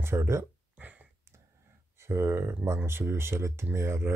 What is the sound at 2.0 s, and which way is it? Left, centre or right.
Speech, right.